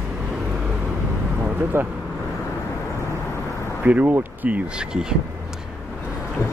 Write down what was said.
Вот это переулок Киевский.